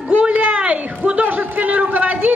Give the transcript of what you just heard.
Гуляй, художественный руководитель.